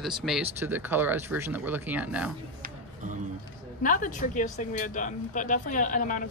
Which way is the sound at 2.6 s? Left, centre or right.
Right.